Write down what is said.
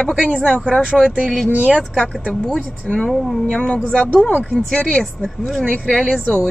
Я пока не знаю, хорошо это или нет, как это будет. Но у меня много задумок интересных, нужно их реализовывать.